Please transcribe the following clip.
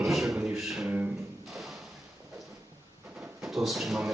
Lepszego niż to, z czym mamy.